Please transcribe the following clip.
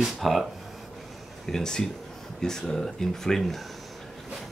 This part, you can see, is inflamed.